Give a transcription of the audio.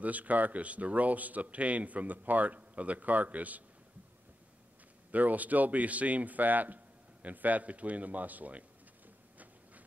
This carcass, the roasts obtained from the part of the carcass, there will still be seam fat and fat between the muscling.